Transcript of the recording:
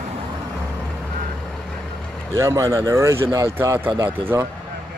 Yeah, man, and the original Tata that is, huh?